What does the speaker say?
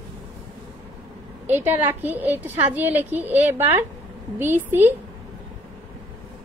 এটা রাখি, এটা সাজিয়ে লিখি, এ বার BC।